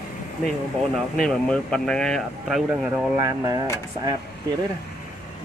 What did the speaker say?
នេះបងប្អូនអរគ្នាមកមើលប៉ុណ្ណឹងហើយអត់ត្រូវនឹងរឡានណាស្អាតទៀតទេណា។